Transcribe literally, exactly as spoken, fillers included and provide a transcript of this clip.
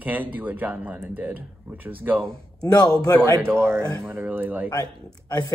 Can't do what John Lennon did, which was go door No, but I to door and literally like I I think.